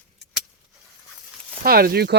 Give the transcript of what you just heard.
Harici yukarı.